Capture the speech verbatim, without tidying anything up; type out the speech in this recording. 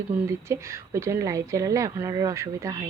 ঘুম দিচ্ছে, ওই জন্য লাইট জ্বালালে এখন আর অসুবিধা হয়।